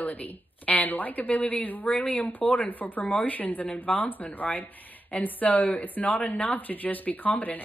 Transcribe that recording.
And likability is really important for promotions and advancement, right? And so it's not enough to just be competent.